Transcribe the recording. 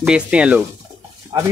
बेचते हैं लोग।